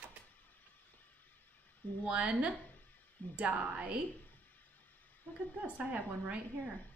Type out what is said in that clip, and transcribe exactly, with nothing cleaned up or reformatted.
One die. Look at this, I have one right here.